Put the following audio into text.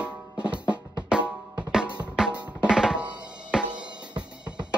(no speech)